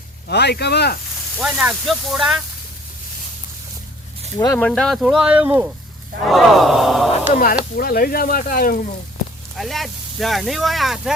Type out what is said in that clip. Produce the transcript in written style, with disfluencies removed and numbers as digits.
હા, એકાબા. ઓય નાખજો પોડા. પૂળા મંડાવા થોડો આવ્યો હું. આ તો મારે પૂળા લઈ જવા માટે આવ્યો હું. અલ્યા, ધણી હોય હાથે.